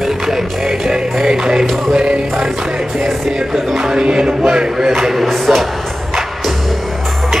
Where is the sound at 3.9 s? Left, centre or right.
Right.